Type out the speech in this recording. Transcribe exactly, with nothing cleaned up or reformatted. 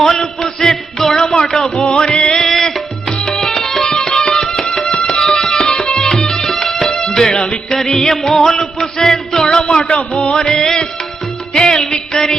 मोल पुसे दोळमोटो बोरे। बेळावी करिये मोल पुसे दोळमोटो बोरे। तेल विकरी।